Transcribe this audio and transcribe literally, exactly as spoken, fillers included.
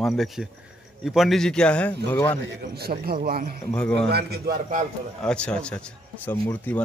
देखिए ये पंडित जी क्या है? भगवान, सब भगवान भगवान के द्वारपाल। अच्छा अच्छा अच्छा, सब मूर्ति।